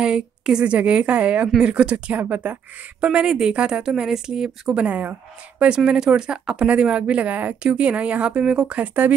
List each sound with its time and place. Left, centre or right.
0.0 s speech: centre
4.8 s speech: right
5.9 s speech: centre